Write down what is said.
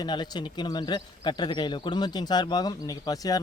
நிலைச்சி நிற்கணும் என்று கற்றது கையில் குடும்பத்தின் சார்பாகவும் இன்னைக்கு பசியார்.